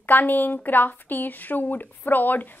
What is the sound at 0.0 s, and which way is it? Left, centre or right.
A woman's voice, left.